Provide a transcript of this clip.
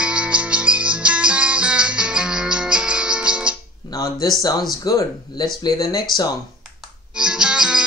Now this sounds good. Let's play the next song.